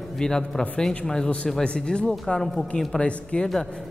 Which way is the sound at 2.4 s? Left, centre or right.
Centre.